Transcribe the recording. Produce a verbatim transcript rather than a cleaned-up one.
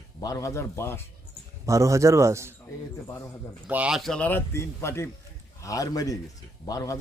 বারো হাজার বাঁশ। বারো হাজার বাস? এই বারো হাজার বাঁশওয়ালারা তিন পাটি হার মেরিয়ে গেছে। বারো হাজার।